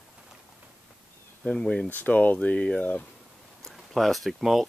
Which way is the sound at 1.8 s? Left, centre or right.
Left.